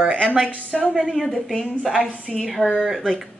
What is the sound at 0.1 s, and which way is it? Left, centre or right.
Speech, right.